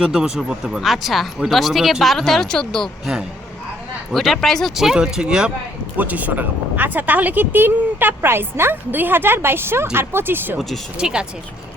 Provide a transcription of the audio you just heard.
14 বছর পড়তে পারবে। আচ্ছা, 10 থেকে 12, 13, 14। হ্যাঁ। ওইটার প্রাইস হচ্ছে? ওইটা হচ্ছে গিয়া 2500 টাকা পড়বে। আচ্ছা, তাহলে কি তিনটা প্রাইস না? 2000, 2200 আর 2500। 2500। ঠিক আছে।